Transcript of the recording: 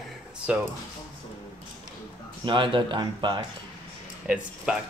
So now that I'm back, it's back.